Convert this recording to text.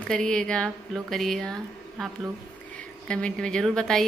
करिएगा, फॉलो करिएगा, आप लोग कमेंट में ज़रूर बताइए।